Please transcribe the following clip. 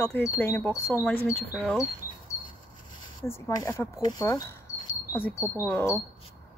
Schattige kleine borstel, maar die is een beetje vuil. Dus ik maak even proper. Als die proper wil.